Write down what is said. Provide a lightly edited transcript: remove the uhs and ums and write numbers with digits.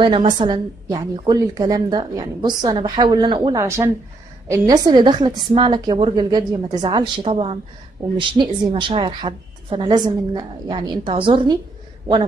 مثلا، يعني كل الكلام ده. يعني بص، أنا بحاول ان أنا أقول علشان الناس اللي داخله تسمع لك يا برج الجدي ما تزعلش طبعا، ومش نأذي مشاعر حد، فأنا لازم ان يعني انت اعذرني وأنا.